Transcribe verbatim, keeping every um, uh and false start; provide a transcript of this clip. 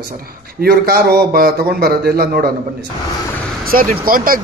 Sir, ಇವ್ರ car ಬ ತೊಗೊಂಡು ಬರೋದೆಲ್ಲ ನೋಡೋಣ ಬನ್ನಿ ಸರ್. ಸರ್, ನಿಮ್ಮ ಕಾಂಟ್ಯಾಕ್ಟ್.